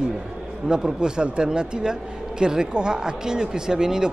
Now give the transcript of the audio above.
Una propuesta alternativa que recoja aquello que se ha venido.